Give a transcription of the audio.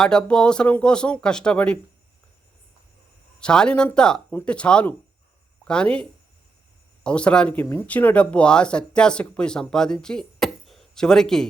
డబ్బు అవసరం కోసం కష్టపడి చాలినంత ఉంటే చాలు, కానీ అవసరానికి మించిన డబ్బు ఆశ అత్యాశకు పోయి సంపాదించి చివరికి.